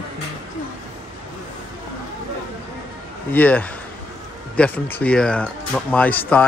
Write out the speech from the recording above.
Yeah, definitely not my style.